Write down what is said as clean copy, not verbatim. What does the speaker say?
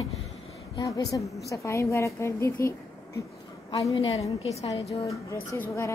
यहाँ पे सब सफाई वगैरह कर दी थी। आज मैंने अरहम के सारे जो ड्रेसेस वगैरह।